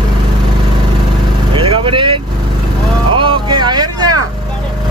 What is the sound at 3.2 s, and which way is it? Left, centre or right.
Speech, centre.